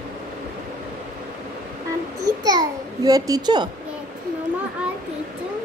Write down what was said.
I'm teacher. You are teacher? Yes, Mama, I'm teacher.